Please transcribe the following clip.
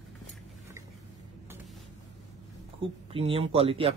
খুব premium quality.